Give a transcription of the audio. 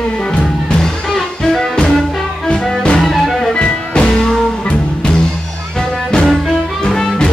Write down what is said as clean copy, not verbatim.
(no speech)